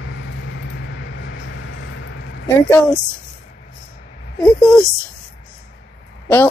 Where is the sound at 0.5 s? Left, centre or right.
Left.